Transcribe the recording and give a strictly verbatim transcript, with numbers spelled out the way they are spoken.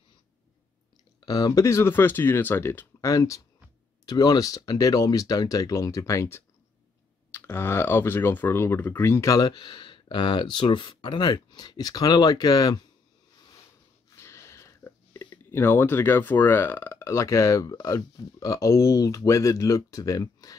Um, but these were the first two units I did. And to be honest, undead armies don't take long to paint. Uh, obviously gone for a little bit of a green color. Uh, sort of, I don't know. It's kind of like, uh, you know, I wanted to go for a like a, a, a old weathered look to them.